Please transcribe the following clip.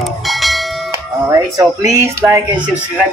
Okay, so please like and subscribe.